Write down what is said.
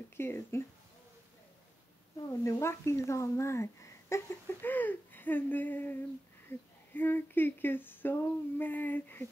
Kiss. No, Niwaki's all mine. And then Hiroki gets so mad.